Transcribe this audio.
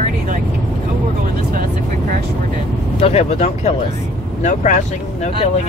Already like, oh, we're going this fast. If we crash, we're dead. Okay, well, don't kill us. No crashing, no killing.